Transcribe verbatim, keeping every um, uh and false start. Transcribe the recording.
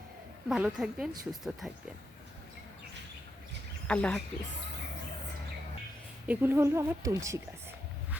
ভালো থাকবেন, সুস্থ থাকবেন। আল্লাহ হাফিজ। এগুলো হলো আমার তুলসী গাছ।